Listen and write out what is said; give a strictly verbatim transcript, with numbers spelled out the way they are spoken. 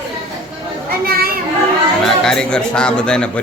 અને આ કારીગર સા બધાને ભરી.